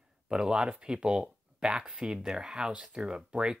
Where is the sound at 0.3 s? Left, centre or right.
Centre.